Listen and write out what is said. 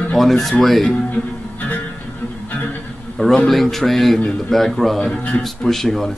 On its way. A rumbling train in the background keeps pushing on.